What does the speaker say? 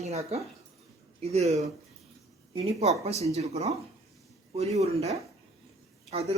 பார்த்தீங்கன்னாக்கா இது இனிப்பு அப்பம் செஞ்சுருக்கிறோம். பொரி உருண்டை. அதில்.